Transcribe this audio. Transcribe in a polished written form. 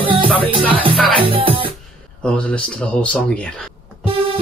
Stop it, stop it, stop it! Otherwise I listen to the whole song again.